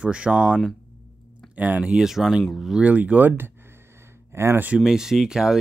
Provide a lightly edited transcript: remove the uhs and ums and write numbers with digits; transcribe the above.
For Sean, and he is running really good. And as you may see, Cali.